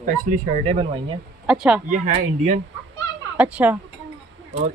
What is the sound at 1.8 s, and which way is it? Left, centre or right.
Speech, right.